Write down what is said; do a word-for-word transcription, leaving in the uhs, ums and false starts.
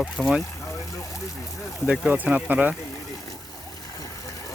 সময় দেখতে পাচ্ছেন আপনারা।